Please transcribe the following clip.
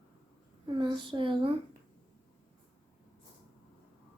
Hemen soyalım.